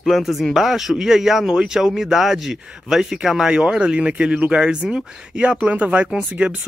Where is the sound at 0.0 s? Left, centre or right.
Centre.